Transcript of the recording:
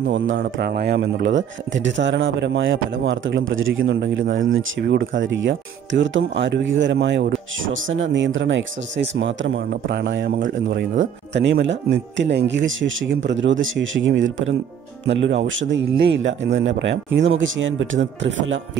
ഒന്നാണ് പ്രാണായാമം എന്നുള്ളത്. തെറ്റിദ്ധാരണാപരമായ പല വാർത്തകളും പ്രചരിക്കുന്നുണ്ടെങ്കിലും അതിനൊന്നും ചെവി കൊടുക്കാതിരിക്കുക. തീർത്തും ആരോഗ്യകരമായ ഒരു ശ്വസന നിയന്ത്രണ എക്സർസൈസ് മാത്രമാണ് പ്രാണായാമങ്ങൾ എന്ന് പറയുന്നത്. തന്നെയുമല്ല, നിത്യലൈംഗിക ശേഷിക്കും പ്രതിരോധ ശേഷിക്കും ഇതിൽ പരം നല്ലൊരു ഔഷധം ഇല്ലേ ഇല്ല എന്ന് തന്നെ പറയാം. ഇനി നമുക്ക് ചെയ്യാൻ പറ്റുന്ന ത്രിഫല.